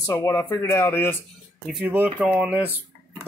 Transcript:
So what I figured out is, if you look on this